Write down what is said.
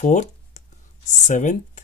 4th, 7th.